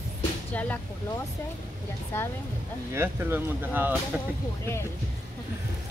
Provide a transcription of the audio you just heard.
Ya la conocen, ya saben, ¿verdad? Y este lo hemos dejado. Este es un jurel.